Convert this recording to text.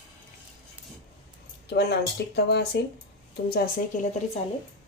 किंवा नॉनस्टिक तवा असेल तुमचा, असंही केलं तरी चालेल.